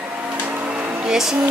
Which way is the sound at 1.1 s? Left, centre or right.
Centre.